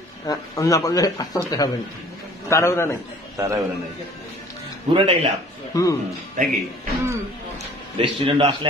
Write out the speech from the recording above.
না পারলে আস্তে আস্তে খাবেন, তাড়াহুড়া নেই। তাড়াহুড়া নেই, পুরোটাই লাভ। নাকি রেস্টুরেন্ট আসলে।